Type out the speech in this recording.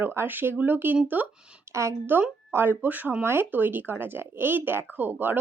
আর সেগুলো কিন্তু একদম অল্প সময়ে তৈরি করা যায়। এই দেখো, গরম।